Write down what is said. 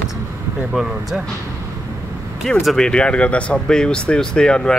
ए बोल्नुहुन्छ? के हुन्छ भेटघाट गर्दा सबै उस्तै उस्तै अनुहार।